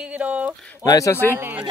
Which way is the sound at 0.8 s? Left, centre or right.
Left.